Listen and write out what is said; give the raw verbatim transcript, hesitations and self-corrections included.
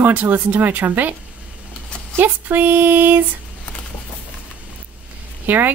Want to listen to my trumpet? Yes, please. Here I